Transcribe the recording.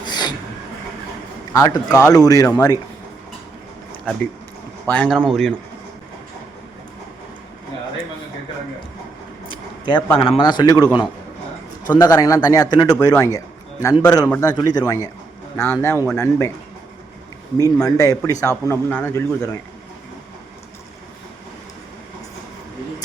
ஆட்டு கால் உரியிற மாதிரி அப்படி பயங்கரமாக உரியணும். கேட்பாங்க, நம்ம தான் சொல்லிக் கொடுக்கணும். சொந்தக்காரங்கெல்லாம் தனியாக தின்னுட்டு போயிடுவாங்க, நண்பர்கள் மட்டும் தான் சொல்லி தருவாங்க. நான் தான் உங்கள் நண்பன், மீன் மண்டை எப்படி சாப்பிடணும் அப்படின்னு நான் தான் சொல்லி கொடுத்துருவேன்.